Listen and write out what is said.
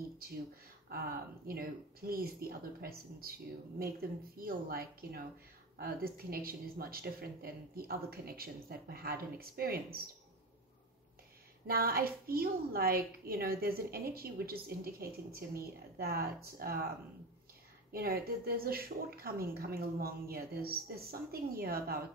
To, you know, please the other person, to make them feel like, you know, this connection is much different than the other connections that were had and experienced. Now, I feel like, you know, there's an energy which is indicating to me that, you know, there's a shortcoming coming along here. There's something here about